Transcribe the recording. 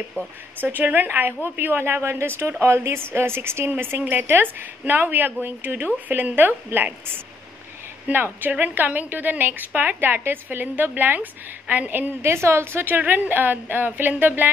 So children, I hope you all have understood all these 16 missing letters. Now we are going to do fill in the blanks. Now children, coming to the next part, that is fill in the blanks. And in this also children, fill in the blanks.